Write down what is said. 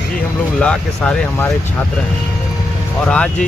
जी, हम लोग लॉ के सारे हमारे छात्र हैं और आज।